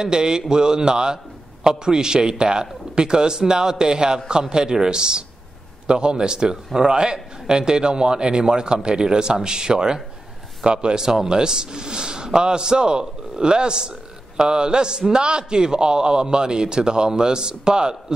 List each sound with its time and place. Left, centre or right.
0.0 s a man's voice: centre